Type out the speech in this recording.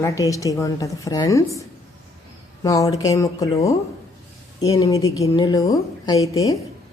టేస్టీగా ఉంటుంది ఫ్రెండ్స్. మామిడికాయ ముక్కలు 8 గిన్నెలు అయితే.